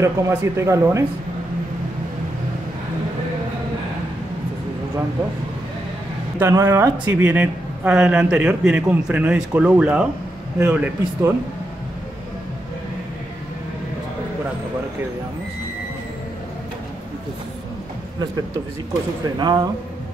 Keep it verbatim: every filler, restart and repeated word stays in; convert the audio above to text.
cero coma siete galones. Estas son sus llantas. Esta nueva, si viene a la anterior, viene con freno de disco lobulado de doble pistón. Pasamos por acá para que veamos. Entonces, el aspecto físico de su frenado.